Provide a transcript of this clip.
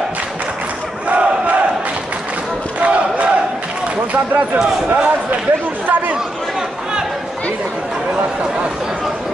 Konsantrasyon. Relax. Dedim stabil. Bine, relaxat, lasă.